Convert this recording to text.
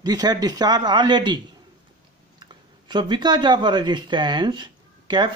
This had discharged already. So because of a resistance,